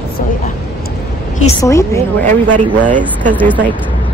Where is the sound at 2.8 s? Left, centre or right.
Right.